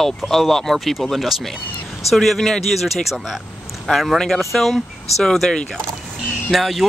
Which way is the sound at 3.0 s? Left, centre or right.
Centre.